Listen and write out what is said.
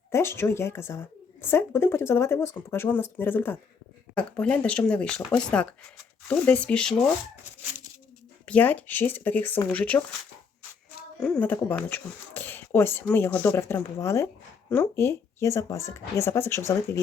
Те, що я й казала. Все, будемо потім заливати воском, покажу вам наступний результат. Так, погляньте, що в мене вийшло. Ось так. Тут десь пішло 5-6 таких смужечок на таку баночку. Ось, ми його добре втрамбували. Ну і є запасик. Є запасик, щоб залити.